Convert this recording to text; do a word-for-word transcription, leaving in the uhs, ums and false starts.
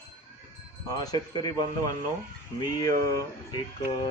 हा, शेतकरी बांधवांनो, मी अ, एक.